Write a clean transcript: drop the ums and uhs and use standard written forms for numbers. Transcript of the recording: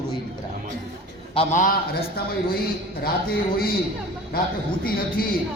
રોઈ દીકરા. આ માં રસ્તામાં રોઈ, રાતે રોઈ, રાતે હુતી નથી.